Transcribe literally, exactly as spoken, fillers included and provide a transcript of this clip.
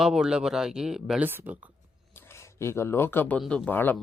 ಉಳ್ಳವರಾಗಿ ಬೆಳೆಸಬೇಕು. ಈಗ ಲೋಕ ಬಂದು ಭಾಳ.